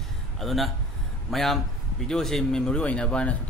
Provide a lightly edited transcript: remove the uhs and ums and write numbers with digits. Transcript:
ꯑꯗꯨꯅ ꯃꯌꯥꯝ ꯚꯤꯗꯤꯑꯣꯁꯦ ꯃꯦꯃꯣꯔꯤ ꯑꯣꯏꯅꯕ ꯍꯥꯏꯅ ꯁꯨꯝ꯫